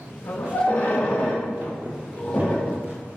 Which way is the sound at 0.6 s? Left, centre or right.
Left.